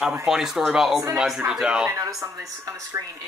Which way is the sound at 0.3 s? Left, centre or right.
Centre.